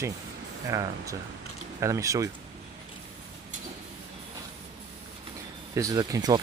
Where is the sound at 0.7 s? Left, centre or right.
Centre.